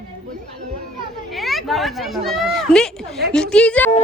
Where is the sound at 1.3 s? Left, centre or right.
Centre.